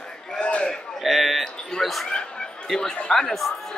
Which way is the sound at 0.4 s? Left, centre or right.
Left.